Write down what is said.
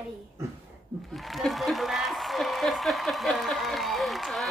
The glasses, the.